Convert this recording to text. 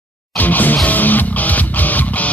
(no speech)